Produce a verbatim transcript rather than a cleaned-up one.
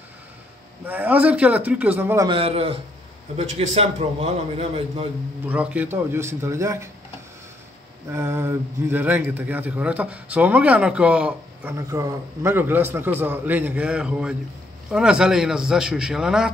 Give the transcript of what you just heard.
Azért kellett trükköznöm vele, mert ebben csak egy Sempron van, ami nem egy nagy rakéta, hogy őszinte legyek. Minden rengeteg játék van rajta. Szóval magának a, ennek a Mega Glassnak az a lényege, hogy van az elején az az esős jelenet,